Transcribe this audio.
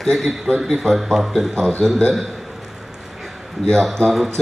Take it 25 per 10,000, then যে আপনার হচ্ছে।